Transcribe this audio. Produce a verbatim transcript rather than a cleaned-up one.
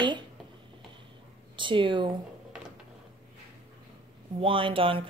To wind on.